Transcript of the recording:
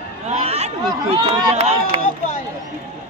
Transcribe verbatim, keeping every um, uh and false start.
আর।